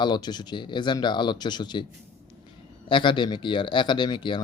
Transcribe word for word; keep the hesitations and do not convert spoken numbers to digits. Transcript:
আলোচ্য সূচি। এজেন্ডা, আলোচ্য সূচি। একাডেমিক ইয়ার, একাডেমিক ইয়ার।